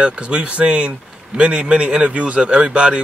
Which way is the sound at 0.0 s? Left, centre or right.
Right.